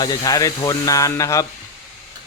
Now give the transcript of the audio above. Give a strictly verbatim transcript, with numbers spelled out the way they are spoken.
เราจะใช้ได้ทนนานนะครับ